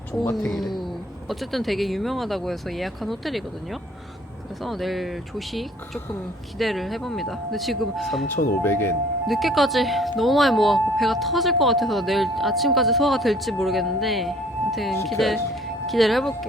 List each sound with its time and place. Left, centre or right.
0.4 s speech: centre
8.3 s speech: left
9.2 s speech: centre